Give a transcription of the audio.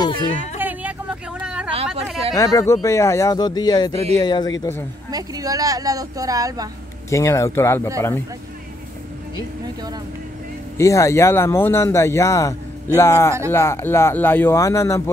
Sí. Se mira como que una garrapata. No me preocupe, ya 2 días, 3 días ya se quitó eso. Me escribió la doctora Alba. ¿Quién es la doctora Alba para mí? ¿Sí? Hija, ya la mona anda ya. La Joana andan por